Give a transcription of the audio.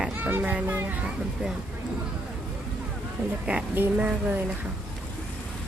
ประมาณนี้นะคะเพื่อนๆบรรยากาศดีมากเลยนะคะ